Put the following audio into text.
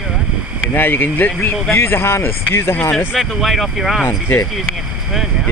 So now you can use the harness. Use the harness. Just let the weight off your arms. Harness, You're just using it to turn now.